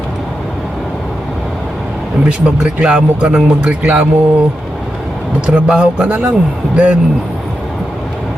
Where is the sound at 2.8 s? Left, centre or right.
Centre.